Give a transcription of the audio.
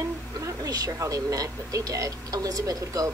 I'm not really sure how they met, but they did. Elizabeth would go